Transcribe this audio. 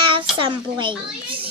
Have some blanks.